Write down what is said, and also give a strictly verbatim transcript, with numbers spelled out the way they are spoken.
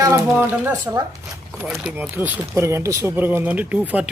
చాలా బాగుంటుంది అసలు. క్వాలిటీ మాత్రం సూపర్గా అంటే సూపర్గా ఉందండి. Two forty.